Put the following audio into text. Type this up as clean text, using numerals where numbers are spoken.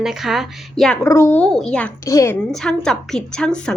นะคะ อยากรู้อยากเห็นช่างจับผิดช่างสัง